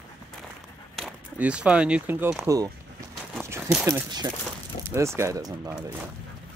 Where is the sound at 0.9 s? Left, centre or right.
Centre.